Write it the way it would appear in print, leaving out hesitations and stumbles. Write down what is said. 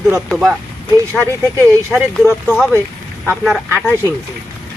দূরত্ব বা এই সারি থেকে এই সারির দূরত্ব হবে আপনার 28 ইঞ্চি।